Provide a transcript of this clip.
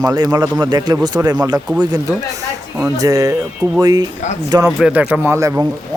মাল। এই মালটা তোমরা দেখলে বুঝতে পারবে এই মালটা খুবই কিন্তু যে খুবই জনপ্রিয়তা একটা মাল এবং।